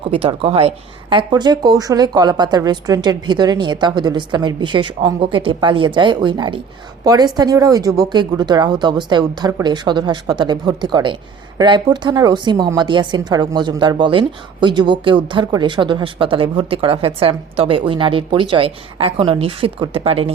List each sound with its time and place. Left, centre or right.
0.1 s a woman's voice: right